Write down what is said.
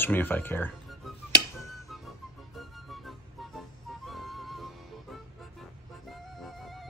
Me if I care.